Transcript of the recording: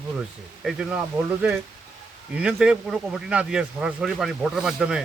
হয়েছে। এই জন্য বললো যে ইউনিয়ন থেকে কোনো কমিটি না দিয়ে সরাসরি মানে ভোটের মাধ্যমে।